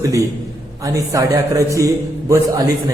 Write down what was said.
चुकली आणि 11:30ची बस आलीच नाही.